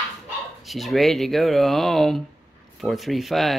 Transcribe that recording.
She's ready to go to home. 435.